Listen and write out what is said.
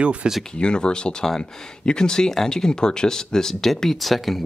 Geophysic Universal Time. You can see and you can purchase this deadbeat second